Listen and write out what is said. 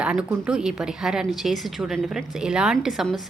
అనుకుంటూ ఈ పరిహారాన్ని చేసి చూడండి ఫ్రెండ్స్. ఎలాంటి సమస్య.